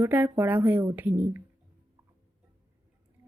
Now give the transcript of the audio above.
আর করা হয়ে ওঠেনি।